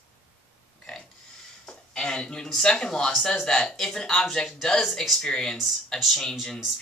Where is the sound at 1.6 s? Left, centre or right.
Centre.